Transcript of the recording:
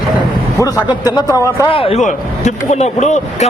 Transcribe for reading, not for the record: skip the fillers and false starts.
ఇప్పుడు సగం తిన్న తర్వాత ఇగో తిప్పుకున్నప్పుడు.